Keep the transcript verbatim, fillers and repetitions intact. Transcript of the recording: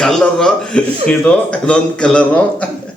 Colour ಇದು, ಇದೊಂದು colour.